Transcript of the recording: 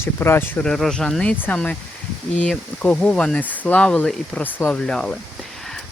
Пращури рожаницями і кого вони славили і прославляли.